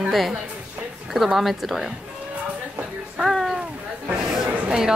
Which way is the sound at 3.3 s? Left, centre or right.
Centre.